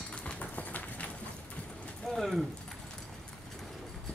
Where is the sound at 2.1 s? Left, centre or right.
Centre.